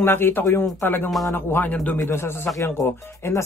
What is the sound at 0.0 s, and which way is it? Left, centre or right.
Speech, left.